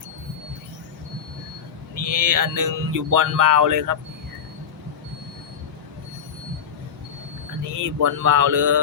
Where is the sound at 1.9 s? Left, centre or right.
Right.